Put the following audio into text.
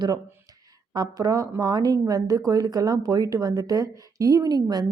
அப்புறம் மார்னிங் வந்து கோயிலுக்கெல்லாம் போயிட்டு வந்துட்டு ஈவினிங் வந்து.